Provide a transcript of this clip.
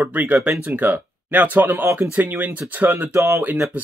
Rodrigo Bentancur. Now Tottenham are continuing to turn the dial in their